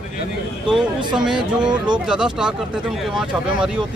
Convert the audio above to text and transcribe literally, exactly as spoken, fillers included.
तो उस समय जो लोग ज़्यादा स्टॉक करते थे उनके वहाँ छापेमारी होती।